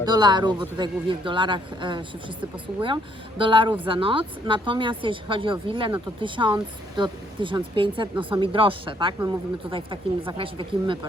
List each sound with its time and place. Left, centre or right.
0.0 s speech: centre